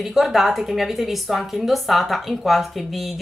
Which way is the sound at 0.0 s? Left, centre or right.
Centre.